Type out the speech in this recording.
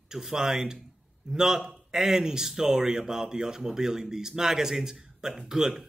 to find not any story about the automobile in these magazines, but good